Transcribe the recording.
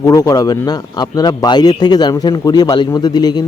Grow করাবেন না, আপনারা বাইরে থেকে জার্মিনেশন করিয়ে বালির মধ্যে দিলে কিন্তু।